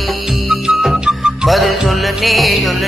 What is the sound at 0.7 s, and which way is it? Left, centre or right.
Music, centre.